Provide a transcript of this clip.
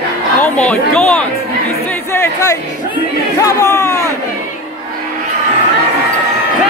Oh my God! This is it! Come on!